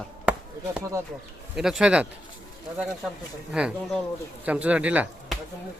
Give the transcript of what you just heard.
এটা 6 দাঁত। এটা 6 দাঁত। দেখেন চামচা। হ্যাঁ। একদম ডবল বডি। চামচা ঢিলা। একদম।